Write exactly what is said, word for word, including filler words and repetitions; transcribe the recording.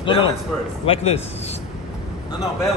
No, no, Balance first. Like this. No, no, balance.